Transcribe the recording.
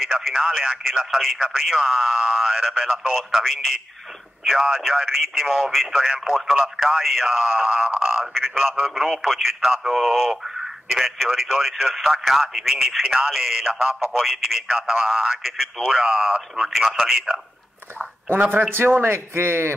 Finale, anche la salita prima era bella tosta, quindi già il ritmo, visto che ha imposto la Sky, ha sgretolato il gruppo, c'è stato diversi corridori si sono staccati, quindi in finale la tappa poi è diventata anche più dura sull'ultima salita. Una frazione che